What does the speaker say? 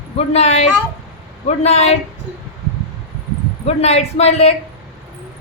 Good night, good night, good night. Smile they.